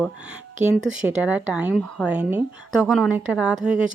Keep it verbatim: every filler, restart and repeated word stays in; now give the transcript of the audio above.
কিন্তু সেটার আর টাইম হয়নি, তখন অনেকটা রাত হয়ে গেছে।